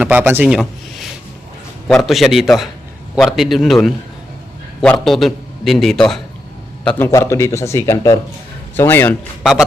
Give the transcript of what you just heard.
Napapansin nyo, kwarto siya dito. Kwarto dun dun, kwarto dun din dito. Tatlong kwarto dito sa second floor. So ngayon,